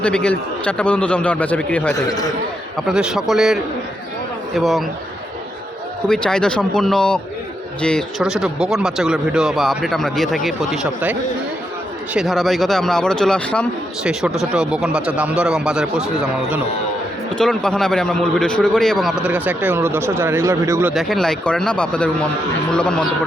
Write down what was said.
বিকেল 4টা পর্যন্ত জমজমাট বেচা বিক্রি হয়ে থাকে। আপনাদের সকলের এবং খুবই চাহিদা সম্পন্ন যে ছোটো ছোটো বকন বাচ্চাগুলোর ভিডিও বা আপডেট আমরা দিয়ে থাকি প্রতি সপ্তাহে, সেই ধারাবাহিকতায় আমরা আবারও চলে আসলাম সেই ছোটো ছোটো বকন বাচ্চার দাম দর এবং বাজারের পরিস্থিতি জানানোর জন্য। তো চলুন, কথা না বেরিয়ে আমরা মূল ভিডিও শুরু করি। এবং আপনাদের কাছে একটাই অনুরোধ দর্শক, যারা রেগুলার ভিডিওগুলো দেখেন, লাইক করেন না বা আপনাদের মূল্যবান মন্তব্য।